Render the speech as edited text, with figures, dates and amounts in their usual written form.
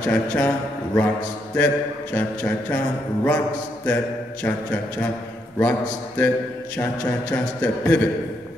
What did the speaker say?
Cha-cha, rock, step, cha-cha-cha, rock, step, cha-cha-cha, rock, step, cha-cha-cha, step, pivot.